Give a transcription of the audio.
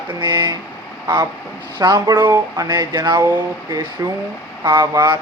વાતને આપ સાંભળો અને જણાવો કે શું આ વાત.